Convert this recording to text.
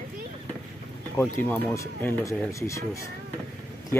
Continuamos en los ejercicios.